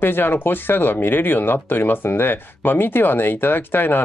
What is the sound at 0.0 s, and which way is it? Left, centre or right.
Speech, left.